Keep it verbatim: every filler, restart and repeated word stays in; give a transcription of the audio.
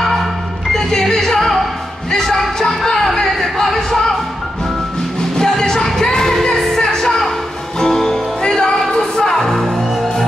Des dirigeants, des gens qui en bavent et des braves gens. Il y a des gens qui et des sergents. Et dans tout ça,